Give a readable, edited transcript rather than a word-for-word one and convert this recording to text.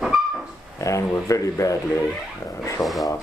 and were very badly shot up.